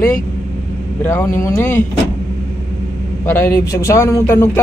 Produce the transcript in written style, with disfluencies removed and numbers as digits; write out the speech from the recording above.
Birahon nimo ni. Para di bisag usahan nimong tanog.